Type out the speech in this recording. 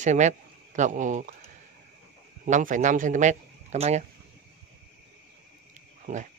Cm, rộng 5,5 cm các bác nhé. Này.